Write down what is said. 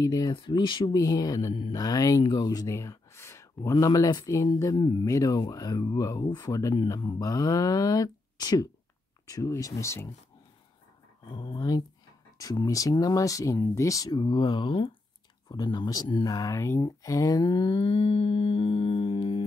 There, 3 should be here, and a 9 goes there. One number left in the middle row for the number 2. 2 is missing. All right, 2 missing numbers in this row for the numbers 9 and